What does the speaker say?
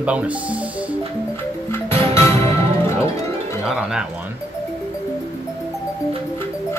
Bonus. Nope, not on that one.